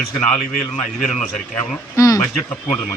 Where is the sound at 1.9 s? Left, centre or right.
Left.